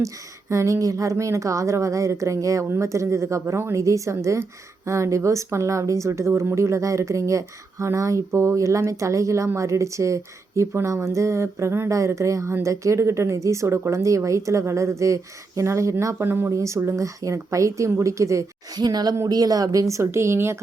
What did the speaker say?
நீங்கள் எல்லாருமே எனக்கு ஆதரவாக தான் இருக்கிறீங்க. உண்மை தெரிஞ்சதுக்கப்புறம் நிதிஷை வந்து டிவோர்ஸ் பண்ணலாம் அப்படின்னு சொல்லிட்டு ஒரு முடிவில் தான் இருக்கிறீங்க. ஆனால் இப்போது எல்லாமே தலைகீழாக மாறிடுச்சு. இப்போ நான் வந்து ப்ரெக்னெண்ட்டாக இருக்கிறேன். அந்த கேடுகெட்ட நிதிஷோட குழந்தைய வயிற்றுல வளருது. என்னால் என்ன பண்ண முடியும் சொல்லுங்கள். எனக்கு பைத்தியம் பிடிக்குது, என்னால் முடியலை அப்படின்னு சொல்லிட்டு இனியா.